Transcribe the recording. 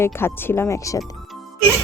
খাচ্ছিলাম একসাথে।